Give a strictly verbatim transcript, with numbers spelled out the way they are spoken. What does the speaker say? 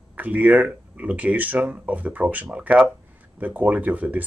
Clear location of the proximal cap, the quality of the distal.